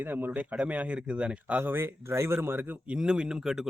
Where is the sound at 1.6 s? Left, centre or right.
Right.